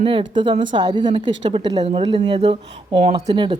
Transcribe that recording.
എടുത്ത് തന്ന സാരി നിനക്ക് ഇഷ്ടപ്പെട്ടില്ല, അതുകൊണ്ടല്ലേ നീ അത് ഓണത്തിന് എടുത്തത്.